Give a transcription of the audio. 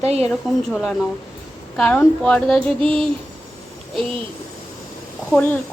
তাই এরকম ঝোলানো, কারণ পর্দা যদি এই।